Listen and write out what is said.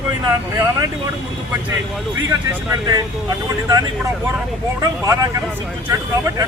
అలాంటి వాడు ముందుకు వచ్చి ఫ్రీగా చేసి పెడితే అటువంటి దాన్ని కూడా ఓర్వకపోవడం బాధాకరం, సిగ్గుచేటు. కాబట్టి.